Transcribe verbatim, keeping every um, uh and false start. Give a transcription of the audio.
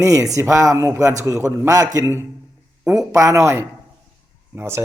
นี่สิพาหมู่เพื่อนสุขุคนมากิน อุปลาน้อย เนาะใส่.